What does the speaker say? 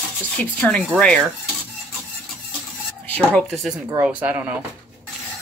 Just keeps turning grayer. I sure hope this isn't gross. I don't know.